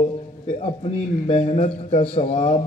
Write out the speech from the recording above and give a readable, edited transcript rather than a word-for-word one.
कि अपनी मेहनत का सवाब।